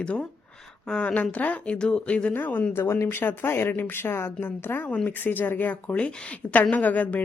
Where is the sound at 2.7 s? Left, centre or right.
Left.